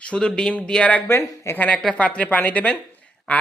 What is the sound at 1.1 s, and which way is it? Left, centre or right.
Speech, left.